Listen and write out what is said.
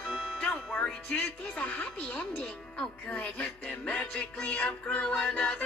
Don't worry, Toot. There's a happy ending. Oh, good. Let them magically up grew another.